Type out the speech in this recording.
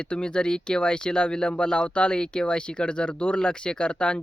तुम्ही जर eKYCला विलंब लावताल, eKYCकडे जर दुर्लक्ष करता.